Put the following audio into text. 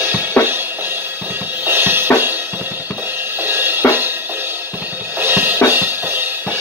(no speech)